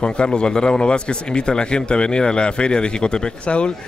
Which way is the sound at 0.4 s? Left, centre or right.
Left.